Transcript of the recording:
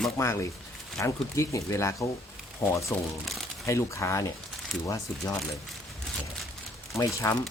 มากๆเลยร้านคุณกิ๊กเนี่ยเวลาเขาห่อส่งให้ลูกค้าเนี่ยถือว่าสุดยอดเลย ไม่ช้ำ